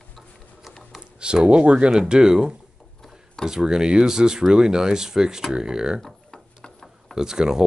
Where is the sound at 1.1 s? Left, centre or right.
Centre.